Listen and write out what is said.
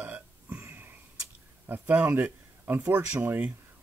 I found it, unfortunately.